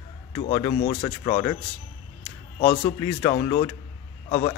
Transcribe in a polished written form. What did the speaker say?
to order more such products. Also, please download our